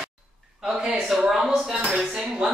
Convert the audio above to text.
Okay, so we're almost done rinsing. One